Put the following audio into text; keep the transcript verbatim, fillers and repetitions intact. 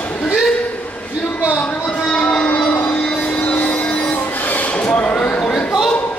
次、じゅうろくばん、弁護士。オリエント。